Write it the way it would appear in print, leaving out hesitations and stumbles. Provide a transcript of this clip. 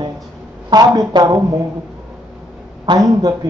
Habitar o mundo ainda pior.